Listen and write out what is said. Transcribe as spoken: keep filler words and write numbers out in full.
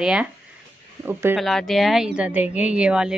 है, ऊपर फैला दिया है। इधर देखिए ये वाले।